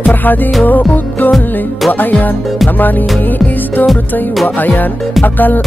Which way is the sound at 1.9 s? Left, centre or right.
Left.